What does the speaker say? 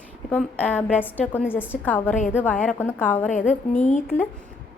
ഇപ്പം ബ്രസ്റ്റൊക്കെ ഒന്ന് just cover ചെയ്ത്, വയറൊക്കെ ഒന്ന് കവർ ചെയ്ത് നീറ്റിൽ.